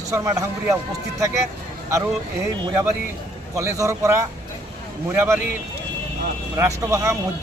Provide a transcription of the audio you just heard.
শৰ্মা ডাঙৰীয়া উপস্থিত থাকে আৰু এই মৈৰাবাৰী কলেজৰ পৰা মৈৰাবাৰী ৰাষ্ট্ৰভাষা মধ্য।